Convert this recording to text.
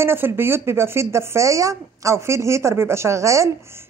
هنا في البيوت بيبقى فيه الدفاية أو فيه ال heater بيبقى شغال.